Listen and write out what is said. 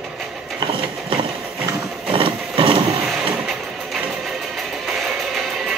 (no speech)